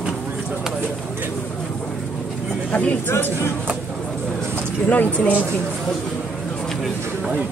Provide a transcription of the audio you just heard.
Have you eaten today? You've not eaten anything.